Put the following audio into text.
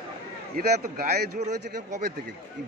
এরা এত গায়ে জোর হয়েছে কবে থেকে?